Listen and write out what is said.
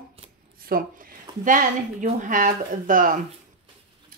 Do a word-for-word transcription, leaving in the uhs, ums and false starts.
So then you have the